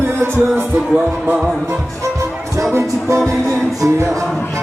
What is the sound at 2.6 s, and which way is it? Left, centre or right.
Music, right.